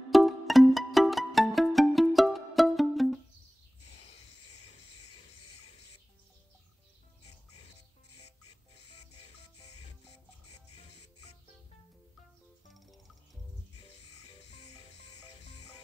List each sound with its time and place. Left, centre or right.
0.1 s music: centre
8.2 s music: left
12.6 s music: centre
14.1 s music: left